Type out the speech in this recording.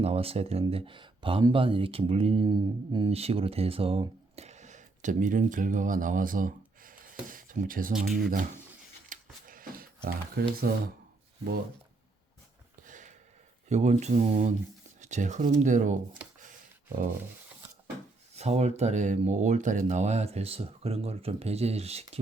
나왔어야 되는데 반반 이렇게 물린 식으로 돼서 좀 이런 결과가 나와서 정말 죄송합니다. 그래서 뭐 이번 주는 제 흐름대로 4월 달에 뭐 5월 달에 나와야 될 수 그런 거를 좀 배제시키고.